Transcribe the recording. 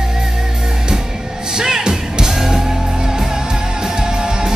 Sing!